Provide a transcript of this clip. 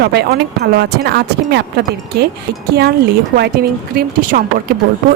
সবাই অনেক ভালো আছেন। আজকে আমি আপনাদেরকে কেয়ারলি হোয়াইটেনিং ক্রিমটি সম্পর্কে বলবো।